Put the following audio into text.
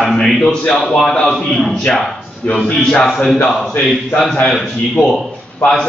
煤都是要挖到地底下，有地下坑道，所以刚才有提过，发生。